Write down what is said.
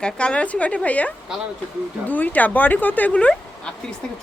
Colour আছে কয়টা ভাইয়া? কালার হচ্ছে দুইটা। দুইটা। বডি কত এগুলোর? 38 থেকে।